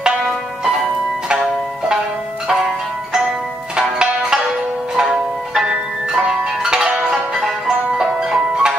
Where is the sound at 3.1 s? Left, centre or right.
Centre.